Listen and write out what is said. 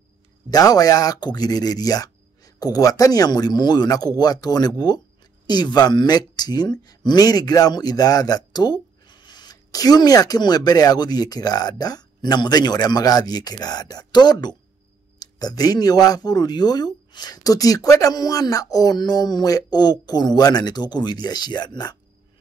Ndawa ya kũgirĩrĩria kũgwatania mũrimũ ũyũ na kũgwatwo nĩguo, Ivermectin miligramu 6 kiumia kĩmwe mbere ya gũthiĩ kĩganda na mũthenya ũrĩa magathiĩ kĩganda, tondũ ta thĩinĩ wa bũrũri ũyũ tũtikwenda mwana ona ũmwe ũkũrua na nĩ tũkũruithia ciana.